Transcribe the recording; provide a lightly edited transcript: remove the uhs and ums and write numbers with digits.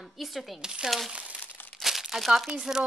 Easter things. So I got these little